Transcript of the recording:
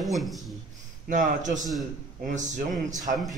问题，那就是我们使用产品。